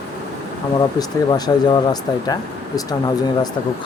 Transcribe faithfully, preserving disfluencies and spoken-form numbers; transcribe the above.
আমার অফিস থেকে বাসায় যাওয়ার রাস্তা এটা, ইস্টার্ন হাউজিংয়ের রাস্তা খুব।